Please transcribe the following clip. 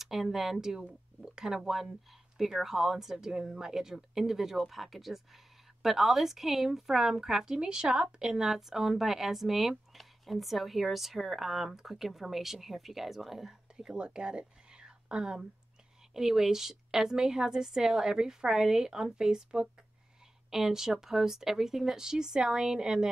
And then do kind of one bigger haul instead of doing my individual packages. But all this came from Crafty Me Shop, and that's owned by Esme. And so here's her quick information here if you guys want to take a look at it. Anyways, Esme has a sale every Friday on Facebook, and she'll post everything that she's selling, and then